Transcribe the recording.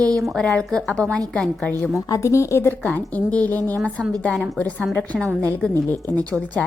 ഒരാൾക്ക് അപമാനിക്കാൻ കഴിയുമോ? അതിനെ എതിർക്കാൻ ഇന്ത്യയിലെ നിയമസംവിധാനം ഒരു സംരക്ഷണവും നൽകുന്നില്ലേ എന്ന് ചോദിച്ചാൽ.